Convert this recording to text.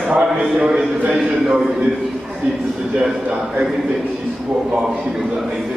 In your intervention, though, you did seem to suggest that everything she spoke of, she was